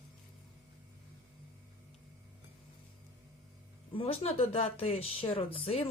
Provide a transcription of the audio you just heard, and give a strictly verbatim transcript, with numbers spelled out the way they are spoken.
Можна додати ще родзинку.